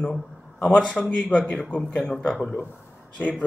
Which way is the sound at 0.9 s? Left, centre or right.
Left.